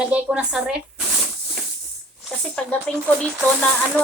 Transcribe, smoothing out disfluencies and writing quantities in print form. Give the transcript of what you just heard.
Lagay ko na sa ref. Kasi pagdating ko dito na ano.